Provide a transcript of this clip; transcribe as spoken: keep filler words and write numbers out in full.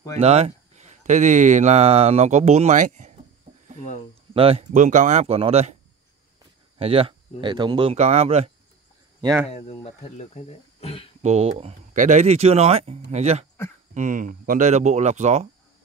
Đấy. Thế thì là nó có bốn máy. Vâng. Đây, bơm cao áp của nó đây. Thấy chưa? Đúng. Hệ thống bơm cao áp đây. Nha. Dùng mặt thật lực hết đấy. Bộ cái đấy thì chưa nói, thấy chưa? Ừ, còn đây là bộ lọc gió.